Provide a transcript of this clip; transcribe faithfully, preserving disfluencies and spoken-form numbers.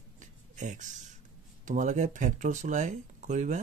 x। তোমালোকে ফেক্টৰ চলাই কৰিবা।